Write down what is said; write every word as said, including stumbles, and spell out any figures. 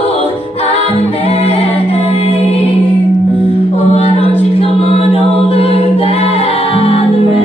Out of me. Why don't you come on over, Valerie?